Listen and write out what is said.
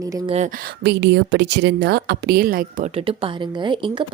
பண்ணிடுங்க. வீடியோ பிடிச்சிருந்தா அப்படியே லைக் போட்டுட்டு பாருங்கள். இங்கே.